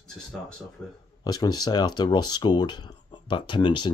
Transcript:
to start us off with. I was going to say, after Ross scored about 10 minutes